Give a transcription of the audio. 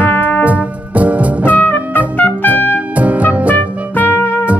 (no speech)